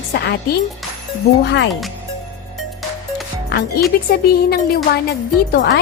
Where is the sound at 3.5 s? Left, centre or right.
Left.